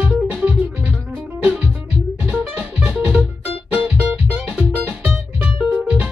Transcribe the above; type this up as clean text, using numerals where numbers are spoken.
(no speech)